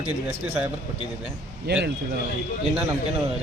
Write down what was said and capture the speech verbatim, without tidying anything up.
ಕೊಟ್ಟಿದ್ದೀವಿ, S P ಸಾಹೇಬ್ರಿಗೆ ಕೊಟ್ಟಿದ್ದೀವಿ. ಏನು ಹೇಳ್ತಿದ್ದಾರೆ ಅವರು? ಇನ್ನು ನಮಗೇನು.